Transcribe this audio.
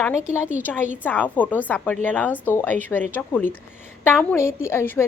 जानकीला तिच्या आईचा फोटो सापडलेला असतो ऐश्वर्याच्या खोलीत, त्यामुळे ती ऐश्वर्या.